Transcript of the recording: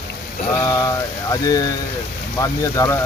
આજે માનનીય ધારા.